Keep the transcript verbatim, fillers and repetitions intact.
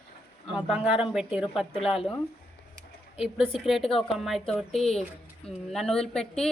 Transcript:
ఆ, బంగారం పెట్టిరు పత్తులాలు. ఇప్పుడు సీక్రెట్గా ఒక అమ్మాయితోటి మ్, నన్ను వదిలిపెట్టి.